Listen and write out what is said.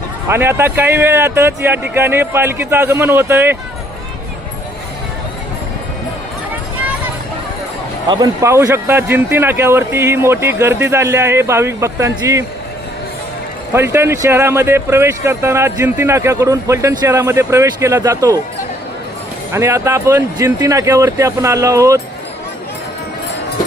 आणि आता काही वेळातच या ठिकाणी पालखीचं आगमन होत आहे. आपण पाहू शकता, जिंती नाक्यावरती ही मोठी गर्दी झाली आहे भाविक भक्तांची. फलटण शहरामध्ये प्रवेश करताना जिंती नाक्याकडून फलटण शहरामध्ये प्रवेश केला जातो आणि आता आपण जिंती नाक्यावरती आपण आलो आहोत.